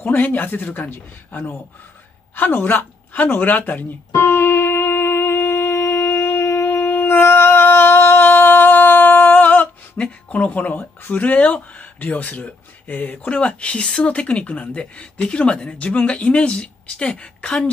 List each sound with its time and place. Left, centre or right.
0.0 s speech: left
4.1 s music: left
9.9 s speech: left